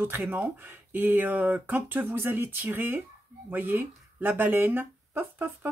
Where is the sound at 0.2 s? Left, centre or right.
Right.